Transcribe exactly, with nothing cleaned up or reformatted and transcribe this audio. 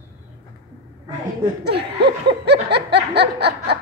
Hi.